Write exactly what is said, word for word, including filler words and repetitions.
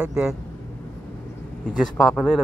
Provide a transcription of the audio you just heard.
Right there. You just pop a little.